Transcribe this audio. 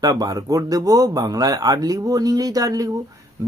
Barcode দেবো, বাংলায় 8 লিখবো, ইংরেজিতে 8 লিখবো।